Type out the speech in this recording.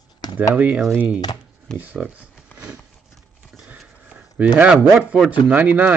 Dele Alli. He sucks. We have Watford to 99.